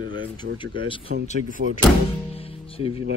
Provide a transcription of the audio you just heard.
Atlanta, Georgia, guys. Come take it for a drive. See if you like.